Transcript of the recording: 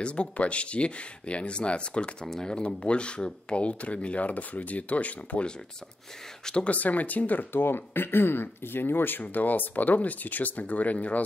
Facebook почти, я не знаю, сколько там, наверное, больше 1,5 миллиардов людей точно пользуются. Что касаемо Tinder, то я не очень вдавался в подробности, честно говоря, ни разу.